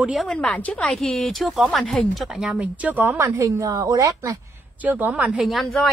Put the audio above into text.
Đĩa nguyên bản. Chiếc này thì chưa có màn hình cho cả nhà mình, chưa có màn hình OLED này, chưa có màn hình Android.